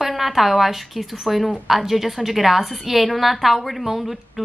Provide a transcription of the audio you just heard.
Foi no Natal, eu acho que isso foi no Dia de Ação de Graças. E aí no Natal o irmão do